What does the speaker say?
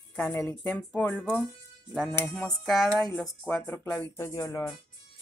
Canelita en polvo, la nuez moscada y los 4 clavitos de olor.